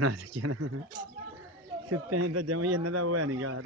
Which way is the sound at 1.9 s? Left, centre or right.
Right.